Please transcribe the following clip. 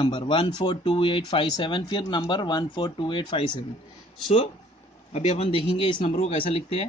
Number 142857, फिर number 142857। सो अभी अपन देखेंगे इस नंबर को कैसा लिखते हैं।